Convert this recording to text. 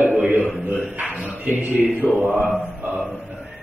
外国也有很多什么天蝎座啊。